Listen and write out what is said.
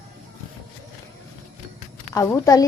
Abu Talib.